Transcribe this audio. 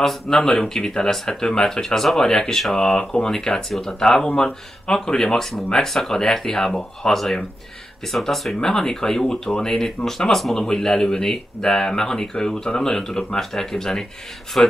Az nem nagyon kivitelezhető, mert hogyha zavarják is a kommunikációt a távonban, akkor ugye maximum megszakad, RTH-ba hazajön. Viszont az, hogy mechanikai úton, én itt most nem azt mondom, hogy lelőni, de mechanikai úton nem nagyon tudok mást elképzelni.